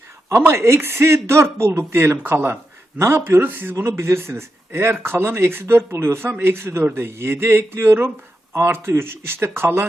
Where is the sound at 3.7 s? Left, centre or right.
Right.